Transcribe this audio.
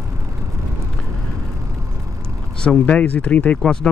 São 10h34 da